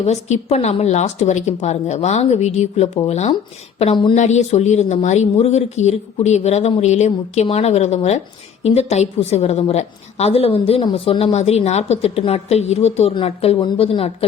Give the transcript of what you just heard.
Skip பண்ணாமல் last வரைக்கும் பாருங்கள். வாங்க வீடியோக்குள்ளே போகலாம். இப்போ நான் முன்னாடியே சொல்லியிருந்த மாதிரி முருகருக்கு இருக்கக்கூடிய விரத முறையிலே முக்கியமான விரத முறை இந்த தைப்பூச விரத முறை. அதில் வந்து நம்ம சொன்ன மாதிரி 48 நாட்கள், 21 நாட்கள், 9 நாட்கள்.